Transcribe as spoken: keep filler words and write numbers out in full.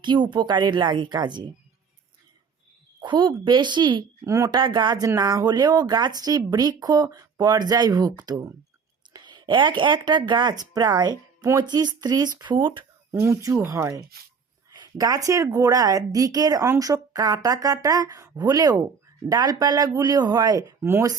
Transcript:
কি উপকারে লাগে কাজে। খুব বেশি মোটা গাছ না হলেও গাছটি বৃক্ষ পর্যায়ভুক্ত। এক একটা গাছ প্রায় পঁচিশ ত্রিশ ফুট উঁচু হয়। গাছের গোড়ার দিকের অংশ কাটা কাটা হলেও ডালপালাগুলি হয় মসৃণ।